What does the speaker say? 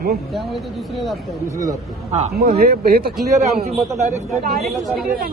त्यामुळे ते दुसरे दाबतात. दुसरे दाबतो. मग हे तर क्लिअर आहे, आमची मतं डायरेक्ट.